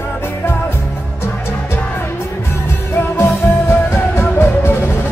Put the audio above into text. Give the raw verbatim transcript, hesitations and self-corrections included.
Dirás, cómo me duele el amor.